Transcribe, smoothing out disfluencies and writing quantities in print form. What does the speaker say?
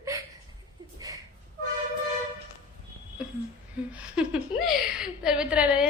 तर मित्रांनो.